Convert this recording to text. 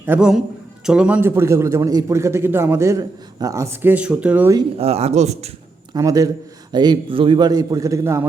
এবং চলমান যে পরীক্ষাগুলো, যেমন এই পরীক্ষাটা কিন্তু আমাদের আজকে 17ই আগস্ট, আমাদের এই রবিবার এই পরীক্ষাটা কিন্তু।